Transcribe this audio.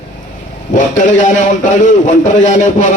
ఒక్కడిగానే ఉంటాడు, ఒంటరిగానే.